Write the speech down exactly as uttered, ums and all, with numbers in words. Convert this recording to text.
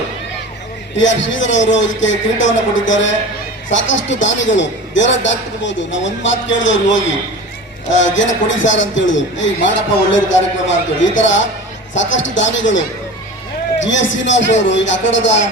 T R Sridhar ಅವರು ಇದಕ್ಕೆ ಕಿರೀಟವನ್ನು ಕೊಟ್ಟಿದ್ದಾರೆ. ಸಾಕಷ್ಟು ದಾನಿಗಳು, ದೇವರ ಡಾಕ್ಟರ್ ಇರ್ಬೋದು. ನಾವು ಒಂದ್ ಮಾತು ಕೇಳಿದವ್ರು ಹೋಗಿ, ಆ, ಏನೋ ಕೊಡಿ ಸರ್ ಅಂತ ಹೇಳುದು. ಏಯ್ ಮಾಡಪ್ಪ, ಒಳ್ಳೇದು ಕಾರ್ಯಕ್ರಮ ಅಂತ ಹೇಳಿ. ಈ ತರ ಸಾಕಷ್ಟು ದಾನಿಗಳು. ಜಿ ಎಸ್ ಶ್ರೀನಿವಾಸ್ ಅವರು ಈಗ ಅಕಡದ.